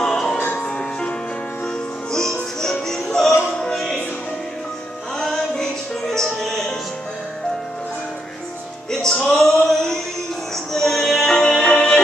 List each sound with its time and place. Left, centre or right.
0.0 s music: centre
0.4 s music: left
0.7 s music: centre
2.1 s music: centre
5.2 s music: centre
9.0 s music: centre